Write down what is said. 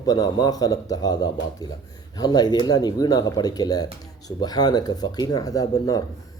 ரப்பனா மா ஹலக்த ஹாதா பாத்திலா, அல்லாஹ் இதையெல்லாம் நீ வீணாக படைக்கலை. சுபஹானக ஃபகீனா அதாபன்னார்.